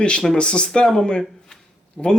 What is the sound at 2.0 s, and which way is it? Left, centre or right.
Speech, centre.